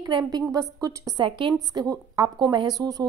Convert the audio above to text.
Cramping बस कुछ seconds आपको महसूस हो।